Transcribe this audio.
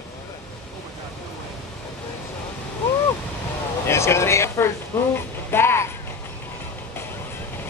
It's going to be First move back.